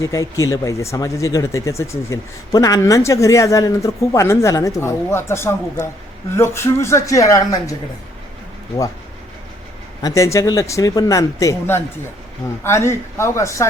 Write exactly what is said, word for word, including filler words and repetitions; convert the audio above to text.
जे काही केलं पाहिजे, समाजात जे घडतंय त्याचं चेंज केलं. पण अण्णांच्या घरी आज आल्यानंतर खूप आनंद झाला नाही तुम्हाला? अहो, आता सांगू का, लक्ष्मीचा चेहरा अण्णांच्याकडे आहे. वा, आणि त्यांच्याकडे लक्ष्मी पण नांदते. हो, नांदती. हा. आणि अहो का.